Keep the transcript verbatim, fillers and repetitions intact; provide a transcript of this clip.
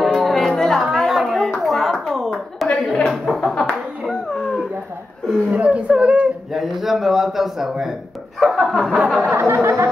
Es de la ¡Hala, qué guapo! Y ya está. Pero ¿a quién se lo ha hecho? Llegeix en veu alta el següent.